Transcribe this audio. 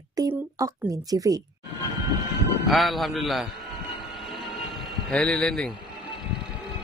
Tim Okmin TV. Alhamdulillah. Heli landing.